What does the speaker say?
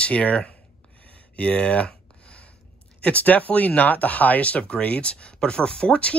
Here. Yeah. It's definitely not the highest of grades, but for 14.